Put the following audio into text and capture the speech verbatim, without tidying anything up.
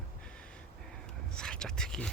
살짝 특이해.